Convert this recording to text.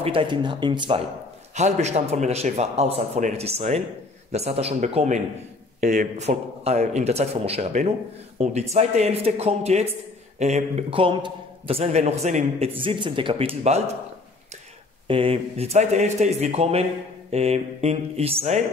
Aufgeteilt in zwei. Halbe Stamm von Menashe war außerhalb von Eretz Israel. Das hat er schon bekommen in der Zeit von Moshe Rabbeinu. Und die zweite Hälfte kommt jetzt, das werden wir noch sehen im 17. Kapitel bald. Die zweite Hälfte ist gekommen in Israel.